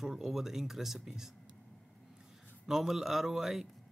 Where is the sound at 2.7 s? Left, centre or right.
Centre.